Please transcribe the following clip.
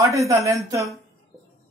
What is the length?